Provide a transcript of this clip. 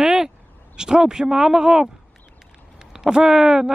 Hè? Stroop je mouw maar op. Of,